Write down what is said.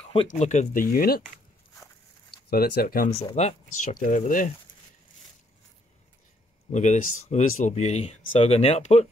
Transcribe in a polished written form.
Quick look at the unit. So that's how it comes like that. Let's chuck that over there. Look at this little beauty. So I've got an output.